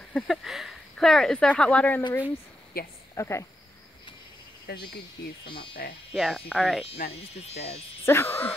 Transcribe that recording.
Claire, is there hot water in the rooms? Yes. Okay. There's a good view from up there. Yeah, all right. Manage the stairs. So.